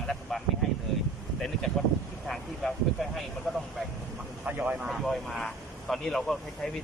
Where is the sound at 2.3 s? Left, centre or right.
Centre.